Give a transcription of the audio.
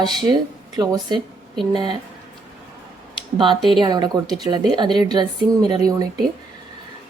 Wash, closet, പിന്നെ Baat area ആണ് ഇവിടെ കൊടുത്തിട്ടുള്ളത്. അതിൽ dressing mirror unit.